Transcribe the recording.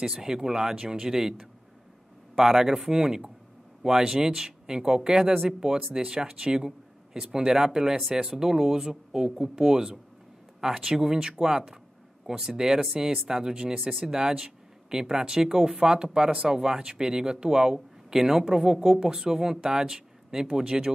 Regular de um direito. Parágrafo único. O agente, em qualquer das hipóteses deste artigo, responderá pelo excesso doloso ou culposo. Artigo 24. Considera-se em estado de necessidade quem pratica o fato para salvar de perigo atual, que não provocou por sua vontade, nem podia de